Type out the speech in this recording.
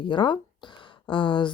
Іра.